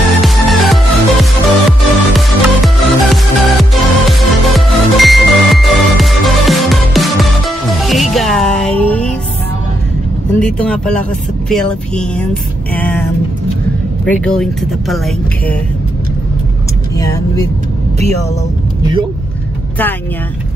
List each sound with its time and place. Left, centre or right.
0.2 s music: centre
10.4 s speech: centre
14.0 s speech: centre
16.9 s speech: centre
19.8 s speech: centre